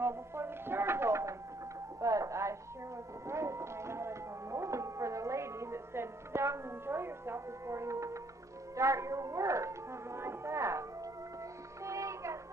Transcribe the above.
Before the stores open. But I sure was surprised to find out it's a movie for the ladies. It said, sit down and enjoy yourself before you start your work, something like that. Hey, got